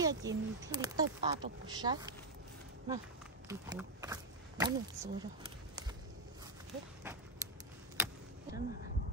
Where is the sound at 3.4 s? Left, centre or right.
Centre.